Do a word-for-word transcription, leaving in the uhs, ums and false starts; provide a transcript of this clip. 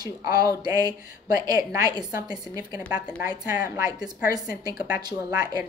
You all day, but at night is something significant about the nighttime. Like this person think about you a lot at